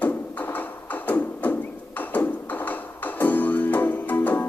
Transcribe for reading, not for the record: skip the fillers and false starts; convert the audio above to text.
(no speech)